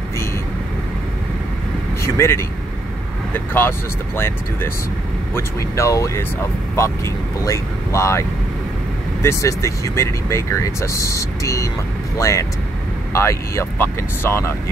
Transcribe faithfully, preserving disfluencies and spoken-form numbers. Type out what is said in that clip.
The humidity that causes the plant to do this, which we know is a fucking blatant lie. This is the humidity maker. It's a steam plant, that is a fucking sauna.